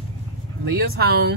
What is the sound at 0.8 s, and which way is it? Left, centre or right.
Speech, right.